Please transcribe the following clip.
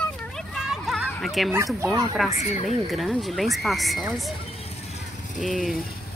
Aqui é muito bom, uma pracinha bem grande, bem espaçosa. E